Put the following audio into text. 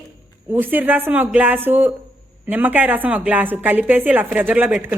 ఉసిరి రసం ఒక గ్లాసు, నిమ్మకాయ రసం ఒక గ్లాసు కలిపేసి ఇలా ఫ్రిజర్లో పెట్టుకున్నాను.